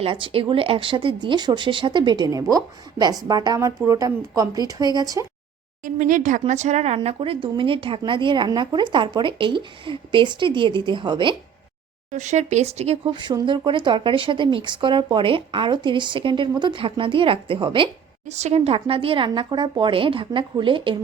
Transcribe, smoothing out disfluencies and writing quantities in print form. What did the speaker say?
এলাচ এগুলো একসাথে দিয়ে সর্ষের সাথে বেটে নেব। ব্যাস, বাটা আমার পুরোটা কমপ্লিট হয়ে গেছে। 3 মিনিট ঢাকনা ছাড়া রান্না করে 2 মিনিট ঢাকনা দিয়ে রান্না করে তারপরে এই পেস্টটি দিয়ে দিতে হবে। সর্ষের পেস্টটিকে খুব সুন্দর করে তরকারির সাথে মিক্স করার পরে আরও 30 সেকেন্ডের মতো ঢাকনা দিয়ে রাখতে হবে। 30 সেকেন্ড ঢাকনা দিয়ে রান্না করার পরে ঢাকনা খুলে এর